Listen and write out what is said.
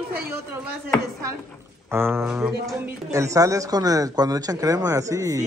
Y otro base de sal. Ah, el sal es con el, cuando le echan crema así.